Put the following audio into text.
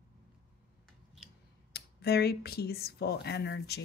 Very peaceful energy.